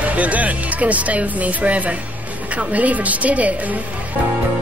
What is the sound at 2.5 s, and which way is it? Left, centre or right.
A woman's voice, right.